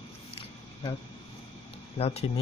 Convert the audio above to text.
แล้วทีนี้